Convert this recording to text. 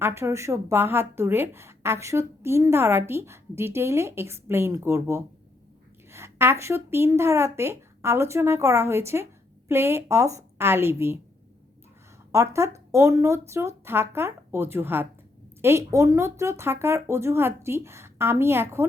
1872-এর 103 ধারাটি ডিটেইলে এক্সপ্লেইন করব। 103 ধারাতে আলোচনা করা হয়েছে প্লে অফ অ্যালিবি, অর্থাৎ অন্যত্র থাকার অজুহাত। এই অন্যত্র থাকার অজুহাতটি আমি এখন